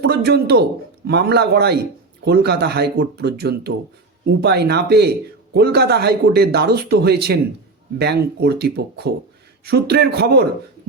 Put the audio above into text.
পর্যন্ত মামলা গড়ায় কলকাতা হাইকোর্ট পর্যন্ত। উপায় না পেয়ে কলকাতা হাইকোর্টের দ্বারস্থ হয়েছেন ব্যাংক কর্তৃপক্ষ। সূত্রের খবর,